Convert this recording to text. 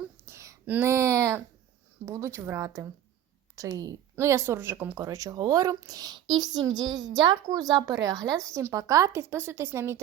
Не будуть врати. Чи... Ну, я суржиком, коротше, говорю. І всім дякую за перегляд. Всім пока. Підписуйтесь на мій.